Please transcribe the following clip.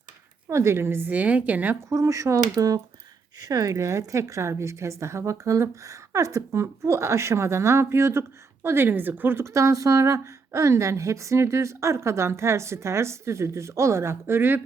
Modelimizi gene kurmuş olduk. Şöyle tekrar bir kez daha bakalım. Artık bu aşamada ne yapıyorduk? Modelimizi kurduktan sonra önden hepsini düz, arkadan tersi ters, düzü düz olarak örüp.